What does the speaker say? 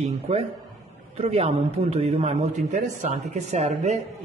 5 troviamo un punto di Dumai molto interessante che serve